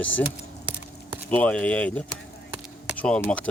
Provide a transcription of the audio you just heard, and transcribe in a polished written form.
Doğaya yayılıp çoğalmakta.